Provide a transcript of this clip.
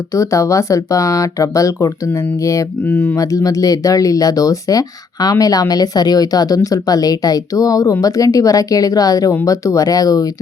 ತವಾ ಸ್ವಲ್ಪ ಟ್ರಬಲ್ ಕೊಡ್ತು ನನಗೆ. ಮೊದಲು ಮೊದಲು ಎದ್ದೇಳಲಿಲ್ಲ ದೋಸೆ. ಆಮೇಲೆ ಆಮೇಲೆ ಸರಿ ಹೋಯಿತು. ಅದೊಂದು ಸ್ವಲ್ಪ ಲೇಟ್ ಆಯಿತು. ಅವರು 9 ಗಂಟೆಗೆ ಬರೋಕೆ ಹೇಳಿದರು, ಆದರೆ 9:30 ಆಗೋಗಿತ್ತು.